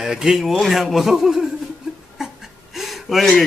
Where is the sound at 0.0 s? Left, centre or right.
Centre.